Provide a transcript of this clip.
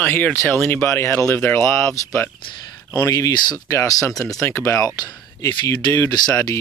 Not here to tell anybody how to live their lives, but I want to give you guys something to think about if you do decide to